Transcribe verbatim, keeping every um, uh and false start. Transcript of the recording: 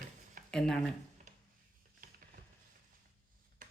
എന്നാണ്.